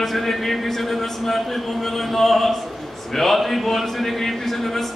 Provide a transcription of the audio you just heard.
Святый Крепкий, Святый Безсмертный, помилуй нас. Святый Боже, Святый Крепкий, Святый